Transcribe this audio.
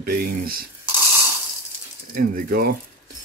Beans. In they go.